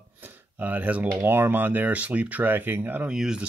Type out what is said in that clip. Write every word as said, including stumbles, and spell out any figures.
Uh, it has an alarm on there, sleep tracking. I don't use the